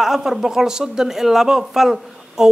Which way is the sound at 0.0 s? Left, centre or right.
Centre.